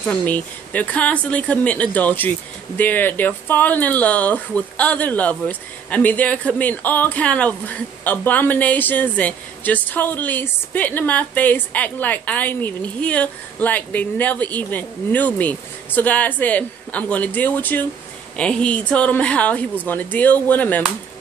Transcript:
From me. They're constantly committing adultery. They're falling in love with other lovers. I mean, they're committing all kind of abominations and just totally spitting in my face, acting like I ain't even here, like they never even knew me. So God said, I'm going to deal with you. And he told him how he was going to deal with them. And